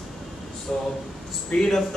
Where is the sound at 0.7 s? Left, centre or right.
Centre.